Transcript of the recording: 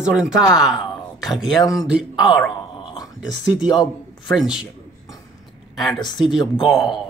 Oriental, Cagayan de Oro, the city of friendship and the city of God.